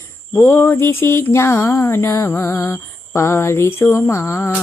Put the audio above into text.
ಬೋಧಿಸಿ ಜ್ಞಾನವ ಪಾಲಿಸು.